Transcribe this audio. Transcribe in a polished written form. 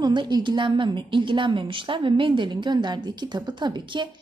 Bununla ilgilenmemişler ve Mendel'in gönderdiği kitabı tabii ki